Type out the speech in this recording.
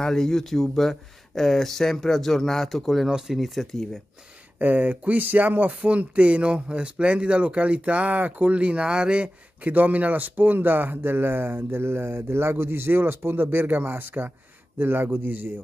YouTube, sempre aggiornato con le nostre iniziative. Qui siamo a Fonteno, splendida località collinare che domina la sponda del lago d'Iseo, la sponda bergamasca del lago d'Iseo.